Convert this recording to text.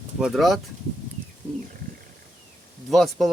Квадрат. 2,5.